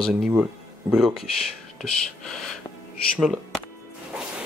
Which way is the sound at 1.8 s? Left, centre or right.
Centre.